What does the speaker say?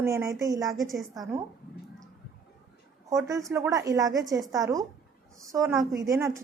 నేనైతే ఇలాగే చేస్తాను. హోటల్స్లో కూడా ఇలాగే చేస్తారు. సో నాకు ఇదే నచ్చుతుంది.